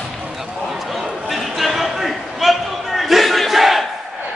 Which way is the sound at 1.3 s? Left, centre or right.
Centre.